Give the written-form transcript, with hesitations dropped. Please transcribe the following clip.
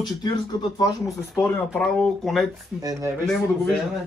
40-ката това ще му се стори направо конец. Е, не, бе, Няма да го вижда.